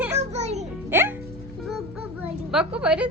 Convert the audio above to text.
હે, બકુ ભર્યું.